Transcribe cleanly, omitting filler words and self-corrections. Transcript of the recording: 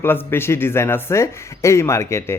Plus বেশি design আছে এই মার্কেটে।